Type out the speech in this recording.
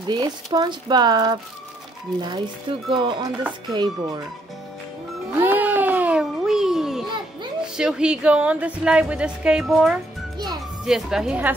This SpongeBob likes to go on the skateboard. Yeah, we. Should he go on the slide with the skateboard? Yes. Yes, but he has